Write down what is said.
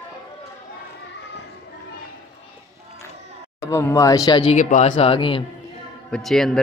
अब हम आयशा जी के पास आ गए हैं, बच्चे अंदर।